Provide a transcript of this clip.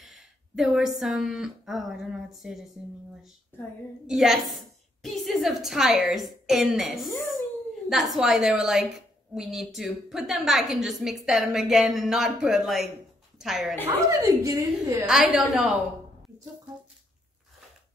There were some, oh, I don't know how to say this in English. Tire? Yes, pieces of tires in this. Really? That's why they were like, we need to put them back and just mix them again and not put like tire in it. How did it get in there? I don't know. It's okay.